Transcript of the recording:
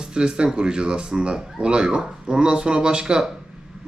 Stresten koruyacağız aslında. Olay o. Ondan sonra başka.